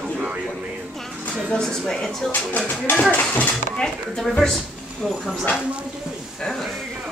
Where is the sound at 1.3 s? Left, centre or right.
Centre.